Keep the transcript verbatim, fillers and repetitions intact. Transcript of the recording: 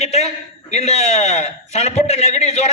ನಿಂದ ಸಣ್ಣ ಪುಟ್ಟ ನೆಗಡಿ ಜ್ವರ.